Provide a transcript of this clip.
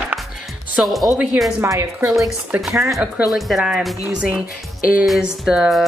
So over here is my acrylics. The current acrylic that I am using is the